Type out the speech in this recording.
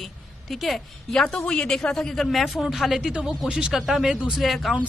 ठीक है, या तो वो ये देख रहा था कि अगर मैं फ़ोन उठा लेती तो वो कोशिश करता मेरे दूसरे अकाउंट।